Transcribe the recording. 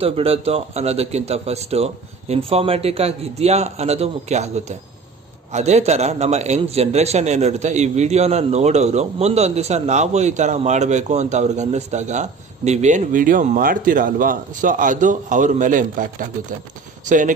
ಬಿಡುತ್ತೋ ಅನ್ನೋದಕ್ಕಿಂತ ಫಸ್ಟು ಇನ್ಫಾರ್ಮ್ಯಾಟಿಕ್ ಆಗಿ ಇದೆಯಾ ಅನ್ನೋದು ಮುಖ್ಯ ಆಗುತ್ತೆ. ಅದೇ ಥರ ನಮ್ಮ ಯಂಗ್ ಜನ್ರೇಷನ್ ಏನಿರುತ್ತೆ, ಈ ವಿಡಿಯೋನ ನೋಡೋರು ಮುಂದೊಂದು ದಿವಸ ನಾವು ಈ ಥರ ಮಾಡಬೇಕು ಅಂತ ಅವ್ರಿಗೆ ಅನ್ನಿಸ್ದಾಗ ನೀವೇನು ವಿಡಿಯೋ ಮಾಡ್ತೀರಾ ಅಲ್ವಾ, ಸೊ ಅದು ಅವ್ರ ಮೇಲೆ ಇಂಪ್ಯಾಕ್ಟ್ ಆಗುತ್ತೆ. ಸೊ ಏನಕ್ಕೆ.